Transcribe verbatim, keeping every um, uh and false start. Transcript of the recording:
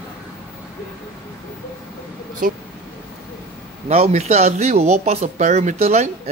So now Mister Azli will walk past a perimeter line.